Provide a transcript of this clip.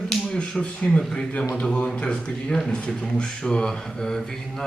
Я думаю, що всі ми прийдемо до волонтерської діяльності, тому що війна.